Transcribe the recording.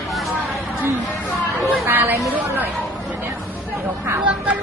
ตาอะไรไม่รู้อร่อยอันเนี้ยสีขาว